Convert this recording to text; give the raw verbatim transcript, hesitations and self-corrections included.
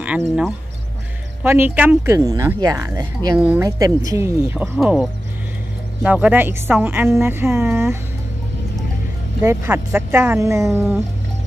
อันเนาะ เพราะนี้ก้ำกึ่งเนาะอย่าเลย ยังไม่เต็มที่ โอ้โห เราก็ได้อีกสองอันนะคะ ได้ผัดสักจานหนึ่ง